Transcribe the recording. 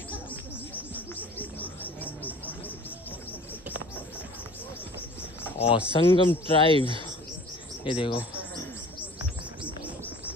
और संगम ट्राइब, ये देखो।